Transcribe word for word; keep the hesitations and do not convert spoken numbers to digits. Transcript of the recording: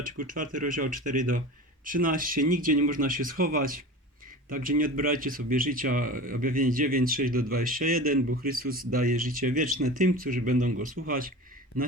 Czwarty rozdział cztery do trzynaście. Nigdzie nie można się schować. Także nie odbierajcie sobie życia. Objawienie dziewięć, sześć do dwadzieścia jeden, bo Chrystus daje życie wieczne tym, którzy będą Go słuchać. Na